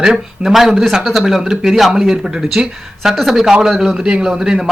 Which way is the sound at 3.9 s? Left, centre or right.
Right.